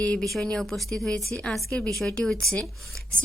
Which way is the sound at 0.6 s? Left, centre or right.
Centre.